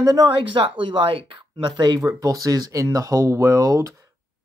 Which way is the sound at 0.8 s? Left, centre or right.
Right.